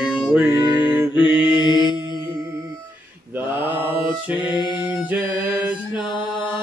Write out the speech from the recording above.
With thee. Thou changest not.